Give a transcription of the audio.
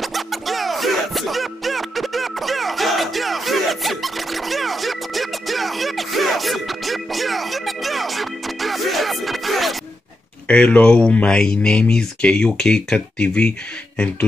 Hello, my name is KUK Cat TV, and